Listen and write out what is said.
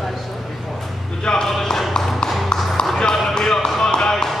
Good job, Motoshim. Good job, Nabil. Come on, guys.